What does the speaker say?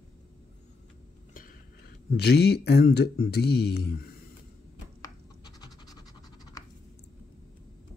G and D.